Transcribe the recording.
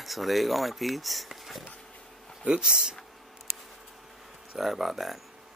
So there you go, my peeps. Oops. Sorry about that.